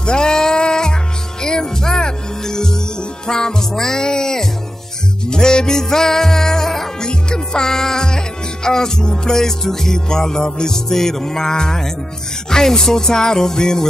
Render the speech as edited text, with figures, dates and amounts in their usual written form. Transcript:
There in that new promised land, maybe there we can find a true place to keep our lovely state of mind. I'm so tired of being with